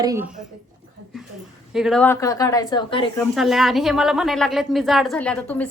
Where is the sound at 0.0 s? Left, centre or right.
Centre.